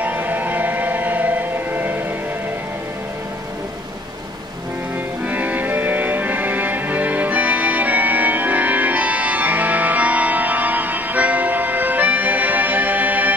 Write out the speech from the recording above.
(no speech)